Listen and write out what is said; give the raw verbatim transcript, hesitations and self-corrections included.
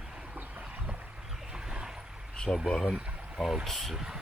Sabahın altısı.